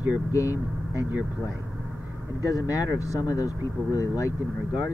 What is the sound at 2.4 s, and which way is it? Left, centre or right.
Speech, left.